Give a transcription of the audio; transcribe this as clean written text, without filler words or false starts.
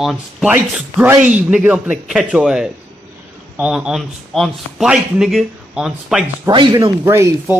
On Spike's grave, nigga, I'm finna catch your ass. On Spike, nigga. On Spike's grave in them grave, fo.